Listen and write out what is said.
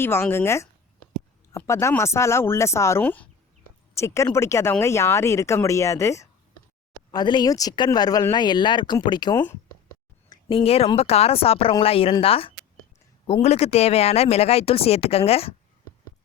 வாங்குங்க. அப்போ தான் மசாலா உள்ளே சாரும். சிக்கன் பிடிக்காதவங்க யாரும் இருக்க முடியாது. அதுலேயும் சிக்கன் வறுவல்னால் எல்லாருக்கும் பிடிக்கும். நீங்கள் ரொம்ப காரம் சாப்பிட்றவங்களா இருந்தால் உங்களுக்கு தேவையான மிளகாய்த்தூள் சேர்த்துக்கங்க.